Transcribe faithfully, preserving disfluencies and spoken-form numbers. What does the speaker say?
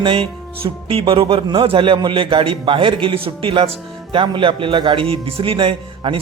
नाही. सुट्टी बरोबर न झाल्यामुळे गाडी बाहेर गेली सुट्टीलाच, त्यामुळे आपल्याला गाडी ही दिसली नाही आणि.